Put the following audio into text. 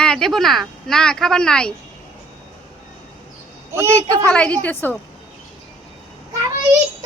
হ্যাঁ, দেবো না, না খাবার নাই, অতিরিক্ত ফালাই দিতেছো।